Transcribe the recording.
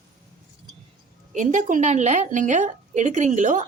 எந்த குண்டானில் நீங்கள் எடுக்கிறீங்களோ.